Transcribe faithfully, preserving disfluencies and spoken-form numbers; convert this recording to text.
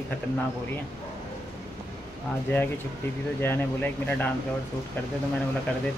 खतरनाक हो रही है। आज जया की छुट्टी थी तो जया ने बोला एक मेरा dance cover shoot कर दे, तो मैंने बोला कर दे।